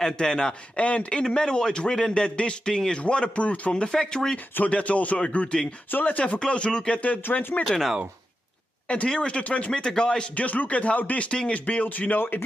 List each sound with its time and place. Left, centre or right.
0.0 s a man's voice: centre
0.8 s a man's voice: left
4.6 s speech: left
8.8 s speech: left
9.7 s a man's voice: centre
10.3 s speech: left